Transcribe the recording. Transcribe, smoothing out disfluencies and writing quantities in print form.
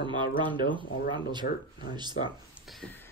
Rondo while Rondo's hurt. I just thought.